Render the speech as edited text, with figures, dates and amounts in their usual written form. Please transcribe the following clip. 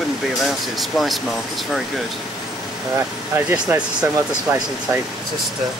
Couldn't be without it. SpliceMark, it's very good. Alright, I just noticed some other splicing tape. Just